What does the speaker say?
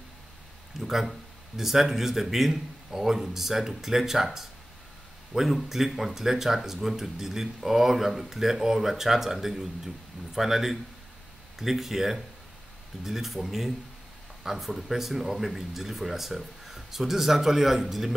You can decide to use the bin, or you decide to clear chat. When you click on clear chat, it's going to delete all your, clear all your chats, and then you finally click here to delete for me and for the person, or maybe delete for yourself. So this is actually how you delete.